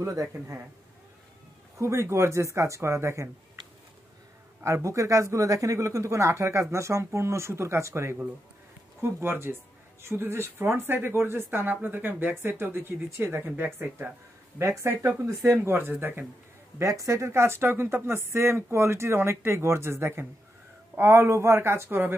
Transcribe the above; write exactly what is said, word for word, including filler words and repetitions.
দেখেন, হ্যাঁ খুবই গর্জিয়াস কাজ করা দেখেন। আর বুকের কাজগুলো দেখেন, এগুলো কিন্তু কোনো আঠার কাজ না, সম্পূর্ণ সুতোর কাজ করে এগুলো, খুব গর্জিয়াস। শুধু যে ফ্রন্ট সাইডে গর্জিয়াস তা না, আপনাদেরকে আমি ব্যাক সাইডটাও দেখিয়ে দিচ্ছি। দেখেন ব্যাক সাইডটা, ব্যাক সাইডটাও কিন্তু সেম গর্জিয়াস। দেখেন ব্যাক সাইডের কাজটাও কিন্তু আপনার সেম কোয়ালিটির অনেকটাই গর্জিয়াস। দেখেন অল ওভার কাজ করা হবে।